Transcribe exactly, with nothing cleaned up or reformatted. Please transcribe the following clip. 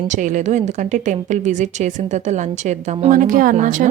చేయలేదు, ఎందుకంటే temple visit చేసిన తర్వాత లంచ్ చేద్దాము అని మనకి మా ప్లాన్. అరుణాచలం.